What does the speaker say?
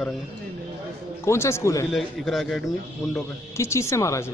करेंगे। कौन सा स्कूल है? इकरा एकेडमी मुंडो पे। किस चीज़ से मारा?